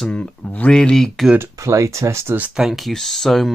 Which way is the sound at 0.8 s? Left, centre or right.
Centre.